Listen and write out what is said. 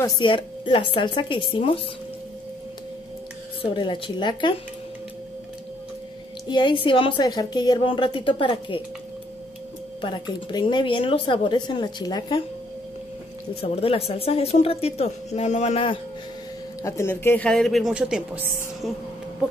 Vaciar la salsa que hicimos sobre la chilaca. Y ahí sí vamos a dejar que hierva un ratito para que impregne bien los sabores en la chilaca. El sabor de la salsa es un ratito, no van a tener que dejar hervir mucho tiempo. Es un